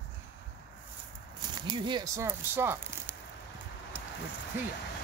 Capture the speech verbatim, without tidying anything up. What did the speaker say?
You hit something soft with the tip.